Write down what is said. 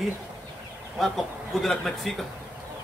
Olha a cocô dela como é que fica.